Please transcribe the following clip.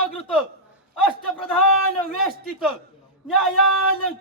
जागृत अष्टप्रधान वेष्टित न्यायालंकृत.